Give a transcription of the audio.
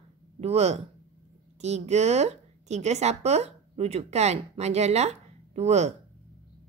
2. 3. 3 siapa? Rujukan. Majalah 2.